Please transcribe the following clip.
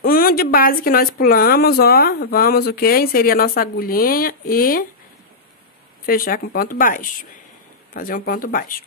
Um de base que nós pulamos, ó, vamos o quê? Inserir a nossa agulhinha e fechar com ponto baixo. Fazer um ponto baixo.